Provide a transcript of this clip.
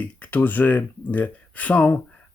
Którzy są.